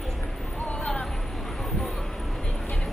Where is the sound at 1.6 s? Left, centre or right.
Centre.